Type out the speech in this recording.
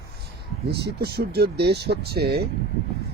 নিশীথ সূর্যের দেশ হচ্ছে।